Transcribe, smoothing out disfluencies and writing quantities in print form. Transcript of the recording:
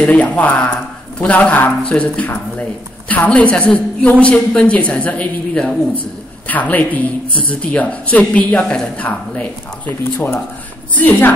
的氧化啊，葡萄糖，所以是糖类，糖类才是优先分解产生 ATP 的物质，糖类第一，脂质第二，所以 B 要改成糖类，好，所以 B 错了。C 选项。